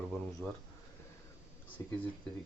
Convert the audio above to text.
Karbonumuz var. 8 litrelik.